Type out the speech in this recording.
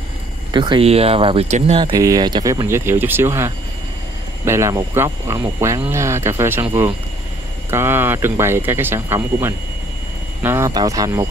Trước khi vào việc chính thì cho phép mình giới thiệu chút xíu ha. Đây là một góc ở một quán cà phê sân vườn có trưng bày các cái sản phẩm của mình. Nó tạo thành một.